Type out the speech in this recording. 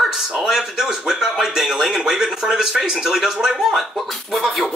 All I have to do is whip out my ding-a-ling and wave it in front of his face until he does what I want. Whip up your